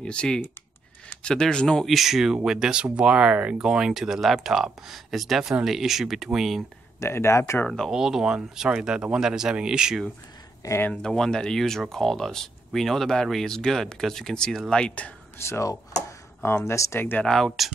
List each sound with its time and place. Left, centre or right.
0.0 s speech: centre
1.9 s speech: centre
7.0 s speech: left
7.6 s speech: centre
7.9 s speech: centre
10.9 s speech: centre
15.4 s speech: left
16.4 s speech: left
16.7 s speech: left
17.2 s speech: centre